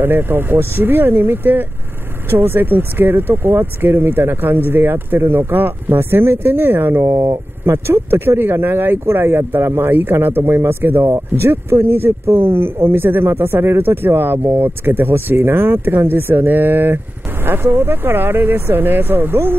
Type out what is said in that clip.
ね。こうシビアに見て、調整器につけるとこはつけるみたいな感じでやってるのか、まあせめてね、まあちょっと距離が長いくらいやったらまあいいかなと思いますけど、10分20分お店で待たされるときはもうつけてほしいなって感じですよね。あとだからあれですよね、そのロン